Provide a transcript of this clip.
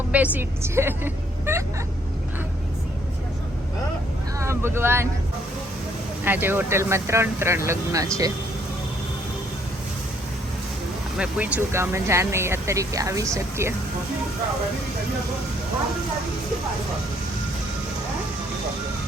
બે સીટ છે. હા ભગવાન, આજે હોટલમાં ત્રણ ત્રણ લગ્ન છે. અમે પૂછ્યું કે અમે જાનૈયા તરીકે આવી શકીએ?